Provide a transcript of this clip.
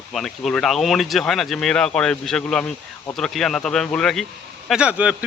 মানে কি বলবো, এটা আগমনীর যে হয় না, যে মেয়েরা করে, বিষয়গুলো আমি অতটা ক্লিয়ার না, তবে আমি বলে রাখি। আচ্ছা।